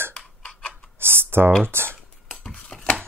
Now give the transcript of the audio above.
Start.